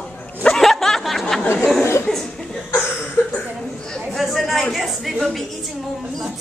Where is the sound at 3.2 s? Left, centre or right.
Left.